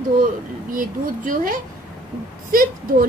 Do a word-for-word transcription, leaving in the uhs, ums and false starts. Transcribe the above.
दो ये दूध जो है सिर्फ दो।